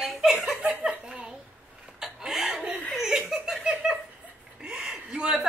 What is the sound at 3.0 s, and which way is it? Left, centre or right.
Laughter, centre.